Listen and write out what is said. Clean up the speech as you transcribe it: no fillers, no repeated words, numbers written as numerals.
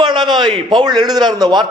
அழகாய் பவுல் எழுதுகிறார் இந்த வார்த்தை.